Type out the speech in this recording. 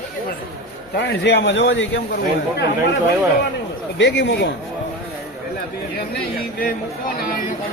ત્રણ છે આમાં, જોવા જઈએ કેમ કરવું? ત્રણ તો આવ્યા. તો ભેગી મૂકો.